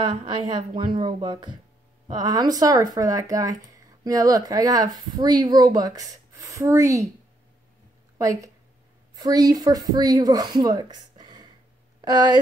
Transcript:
I have 1 Robux. I'm sorry for that guy. Yeah, look, I got free Robux. Free. Like, free for free Robux.